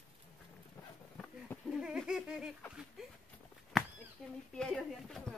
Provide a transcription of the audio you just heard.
Es que mi pie yo siento que me